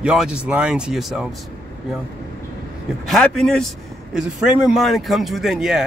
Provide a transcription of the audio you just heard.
Y'all just lying to yourselves, you know? Happiness is a frame of mind that comes within. Yeah,